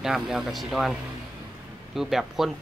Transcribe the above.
น้ำแล้วก็สินอน อยู่แบบคน